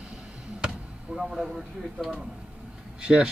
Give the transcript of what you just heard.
পোকা মোটা কোনো ঠিক করতে পারবো না। শেষ।